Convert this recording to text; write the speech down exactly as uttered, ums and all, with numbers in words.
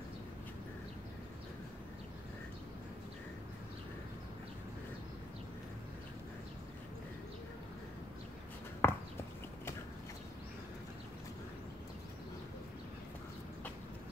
(no speech)